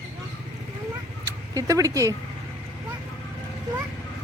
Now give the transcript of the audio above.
കിത്ത് പിടിക്കേ.